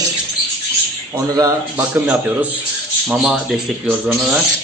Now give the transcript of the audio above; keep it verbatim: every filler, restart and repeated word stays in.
Onu da bakım yapıyoruz. Mama destekliyoruz ona da.